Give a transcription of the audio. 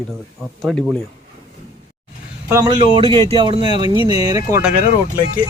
അത്ര അടിപൊളിയാണ്. അപ്പോൾ നമ്മൾ ലോഡ് കയറ്റി അവിടെ നിന്ന് ഇറങ്ങി നേരെ കൊടകര റോട്ടിലേക്ക്.